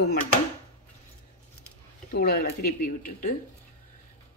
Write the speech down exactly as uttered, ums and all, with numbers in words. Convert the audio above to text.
மட்டும் தூளதில் திருப்பி விட்டுட்டு.